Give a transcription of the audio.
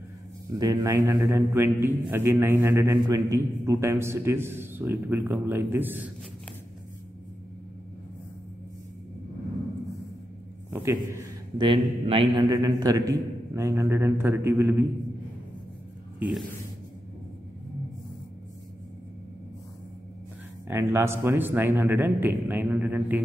Then 920, again 920, two times it is, so it will come like this. Okay, then 930, 930 will be here, and last one is 910, 910.